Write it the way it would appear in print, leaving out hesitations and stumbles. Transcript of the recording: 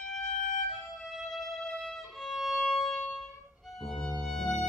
(no speech)